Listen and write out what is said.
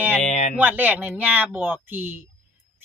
แม่น งวดแรกเนี่ยย่าบอกที่